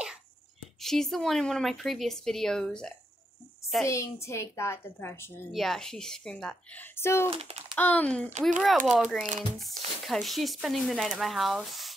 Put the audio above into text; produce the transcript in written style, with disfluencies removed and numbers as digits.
She's the one in one of my previous videos that Sing Take That Depression. Yeah, she screamed that. So, we were at Walgreens because she's spending the night at my house.